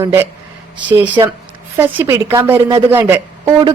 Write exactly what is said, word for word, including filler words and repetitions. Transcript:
ശേഷം സച്ചി പിടിക്കാൻ വരുന്നത് കണ്ട് ഓടുക.